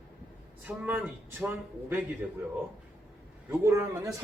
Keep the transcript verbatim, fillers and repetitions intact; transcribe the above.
삼만 이천오백이 되고요. 요거를 하면은.